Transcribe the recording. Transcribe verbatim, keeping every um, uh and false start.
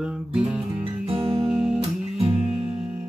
Be.